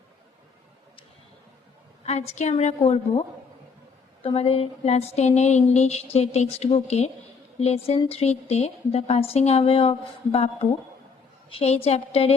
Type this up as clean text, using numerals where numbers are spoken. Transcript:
আজকে আমরা করব তোমাদের ক্লাস 10-এর ইংলিশ যে টেক্সট বুকের lesson 3-তে the passing away of Bapu, সেই চ্যাপ্টারে।